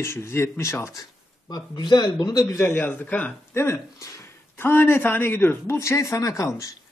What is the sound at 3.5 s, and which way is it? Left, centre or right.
Speech, left.